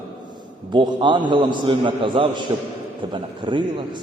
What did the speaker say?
Бог ангелам своїм наказав, щоб тебе на крилах.